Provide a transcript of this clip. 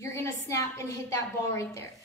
You're gonna snap and hit that ball right there.